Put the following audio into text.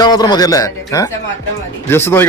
മാത്രം മതിയല്ലേ? മാത്രം മതി. ജസ്റ്റ് നോക്കി.